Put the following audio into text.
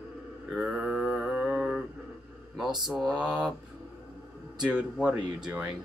Muscle up. Dude, what are you doing?